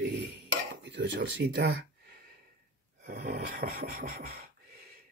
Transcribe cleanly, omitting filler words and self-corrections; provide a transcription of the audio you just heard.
Y un poquito de salsita.